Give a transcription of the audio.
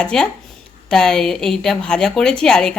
ভাজা, তাই এইটা ভাজা করেছি। আর এখানে।